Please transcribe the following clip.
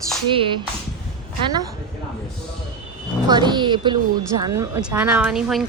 છીએ, હે ને? ફરી પેલું જાન જાન આવવાની હોય ને.